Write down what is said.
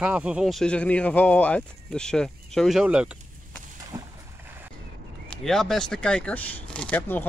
Gave vondst is er in ieder geval al uit. Dus sowieso leuk. Ja, beste kijkers, ik heb nog